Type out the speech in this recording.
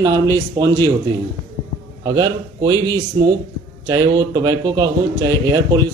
Normally spongy होते हैं। अगर कोई भी स्मोक, चाहे वो टोबैको का हो, चाहे एयर पॉल्यूशन।